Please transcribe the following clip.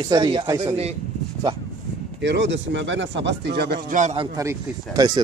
قيصرية قيصرية صح. هيرودس لما بنى سبسطية جاب حجار عن طريق قيصرية. قيصرية.